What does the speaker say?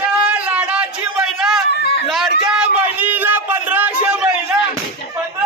लाडाची महिना, लाडक्या बहिणीला 1500 महिना.